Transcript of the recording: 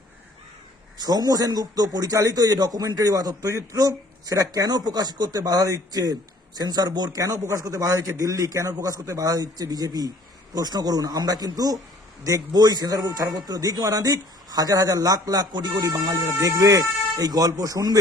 সৌম্য সেনগুপ্ত পরিচালিত এই ডকুমেন্টারি বা তথ্যচিত্র, সেটা কেন প্রকাশ করতে বাধা দিচ্ছে সেন্সর বোর্ড? কেন প্রকাশ করতে বাধা দিচ্ছে দিল্লি? কেন প্রকাশ করতে বাধা দিচ্ছে বিজেপি? প্রশ্ন করুন। আমরা কিন্তু দেখবই, সেন্সর বোর্ড ছাড়পত্র দিক বা না দিক, হাজার হাজার লাখ লাখ কোটি কোটি বাঙালিরা দেখবে, এই গল্প শুনবে।